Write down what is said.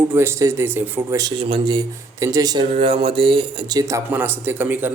Wastage द्यायचं आहे. Fruit wastage म्हणजे त्यांच्या शरीरामध्ये जे तापमान असतं ते कमी करण्यासाठी.